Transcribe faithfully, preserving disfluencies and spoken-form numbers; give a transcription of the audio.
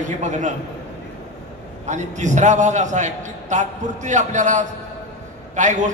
हे बघणं. आणि तिसरा भाग असा आहे की तात्पुरती आपल्याला काय गोष्ट.